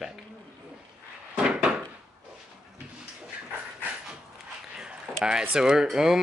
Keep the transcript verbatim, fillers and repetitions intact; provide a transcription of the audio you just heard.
Back. All right, so we're, we